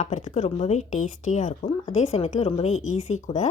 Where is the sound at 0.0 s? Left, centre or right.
Left.